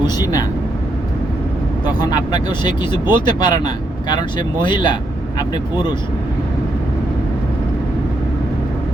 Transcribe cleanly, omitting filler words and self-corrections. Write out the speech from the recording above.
খুশি না, তখন আপনাকেও সে কিছু বলতে পারে না, কারণ সে মহিলা, আপনি পুরুষ।